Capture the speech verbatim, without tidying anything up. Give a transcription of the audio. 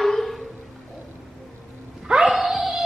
Hi.